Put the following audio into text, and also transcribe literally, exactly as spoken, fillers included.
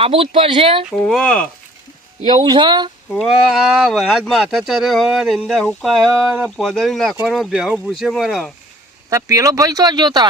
આબુ જ પડશે. ઓવો. એવું છે? ઓવો, આ વરસાદ માથે ચડ્યો હોય ને ઈંડા હુકાય હોય ને પોદળી નાખવાનો બેહો ભૂસે મરે. તા પેલો ભાઈ ચો જોતા?